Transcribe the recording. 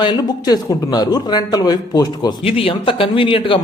Book చేసుకుంటున్నారు rental wife post కోసం. ఇది ఎంత కన్వీనియంట్ గా.